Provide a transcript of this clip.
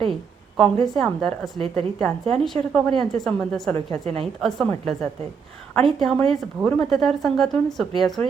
काँग्रेसचे आमदार असले तरी त्यांचे आणि शरद पवार यांचे संबंध सलोख्याचे नाहीत असं म्हटलं जातंय आणि त्यामुळेच भोर मतदारसंघातून सुप्रिया सुळे.